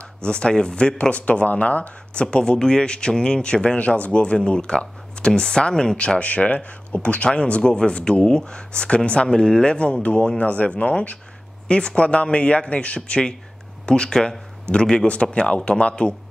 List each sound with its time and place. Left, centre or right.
0.2 s speech: left
2.2 s speech: centre; by 11.1 s left
11.6 s speech: left